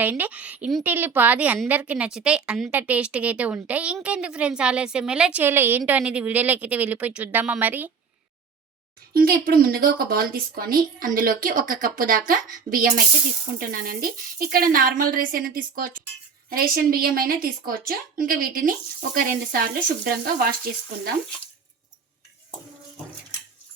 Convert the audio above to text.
ఇంటిల్లి పాది అందరికీ నచ్చితే అంత టేస్ట్గా అయితే ఉంటాయి. ఇంకెందుకు ఫ్రెండ్స్ ఆలస్యం, ఎలా చేయాలో ఏంటో అనేది వీడియోలోకి అయితే వెళ్ళిపోయి చూద్దామా మరి. ఇంకా ఇప్పుడు ముందుగా ఒక బౌల్ తీసుకొని అందులోకి ఒక కప్పు దాకా బియ్యం అయితే తీసుకుంటున్నానండి. ఇక్కడ నార్మల్ రైస్ అయినా తీసుకోవచ్చు, రేషన్ బియ్యం అయినా తీసుకోవచ్చు. ఇంకా వీటిని ఒక 2 సార్లు శుభ్రంగా వాష్ చేసుకుందాం.